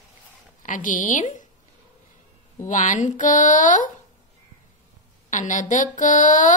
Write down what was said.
Again, one curve, another curve.